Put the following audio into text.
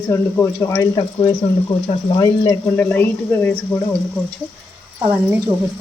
వండుకోవచ్చు, ఆయిల్ తక్కువ వేసి వండుకోవచ్చు, అసలు ఆయిల్ లేకుండా లైట్గా వేసి కూడా వండుకోవచ్చు. అవన్నీ చూపిస్తాను.